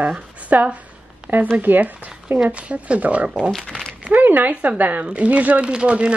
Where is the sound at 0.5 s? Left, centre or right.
Right.